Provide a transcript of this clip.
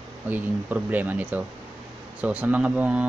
Magiging problema nito. So sa mga